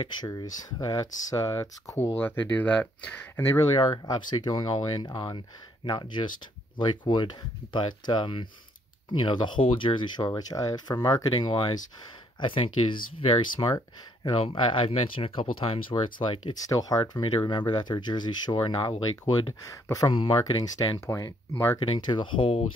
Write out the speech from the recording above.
Pictures. That's cool that they do that. And they really are obviously going all in on not just Lakewood, but you know, the whole Jersey Shore, which for marketing wise, I think is very smart. You know, I've mentioned a couple times where it's like, it's still hard for me to remember that they're Jersey Shore, not Lakewood. But from a marketing standpoint, marketing to the whole